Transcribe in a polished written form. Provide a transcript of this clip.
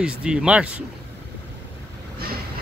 De março.